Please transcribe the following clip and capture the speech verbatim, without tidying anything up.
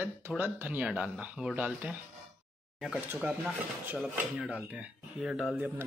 थोड़ा धनिया डालना, वो डालते हैं। धनिया कट चुका अपना, चलो अब धनिया डालते हैं। ये डाल दिया अपना।